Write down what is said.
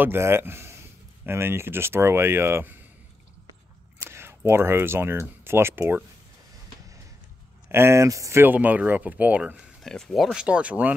Plug that, and then you can just throw a water hose on your flush port and fill the motor up with water. If water starts running